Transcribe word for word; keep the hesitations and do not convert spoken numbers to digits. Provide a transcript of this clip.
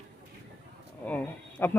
ও আপনার।